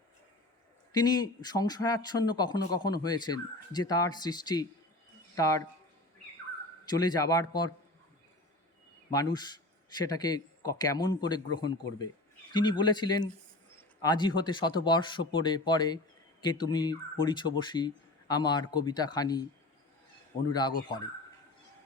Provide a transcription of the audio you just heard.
তিনি সংশয়াচ্ছন্ন কখনো কখনো হয়েছেন যে তার সৃষ্টি তার চলে যাবার পর মানুষ সেটাকে কেমন করে গ্রহণ করবে। তিনি বলেছিলেন, আজি হতে শতবর্ষ পরে পরে কে তুমি পড়িছ বসি আমার কবিতাখানি অনুরাগ ভরে।